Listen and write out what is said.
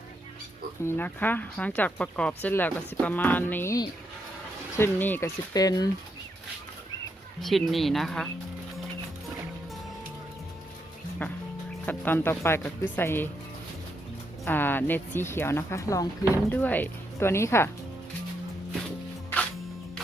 นี่นะคะ หลังจากประกอบเสร็จแล้วก็สิประมาณนี้ ชิ้นนี้ก็สิเป็น ชิ้นนี้นะคะ ค่ะขั้นตอนต่อไปก็คือใส่ เน็ตสีเขียวนะคะรองพื้นด้วยตัวนี้ค่ะ